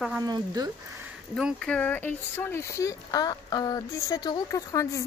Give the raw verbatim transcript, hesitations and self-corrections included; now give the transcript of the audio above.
Apparemment deux. Donc euh, ils sont les filles à euh, dix-sept euros quatre-vingt-dix-neuf.